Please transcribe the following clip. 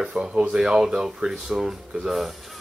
For Jose Aldo pretty soon, because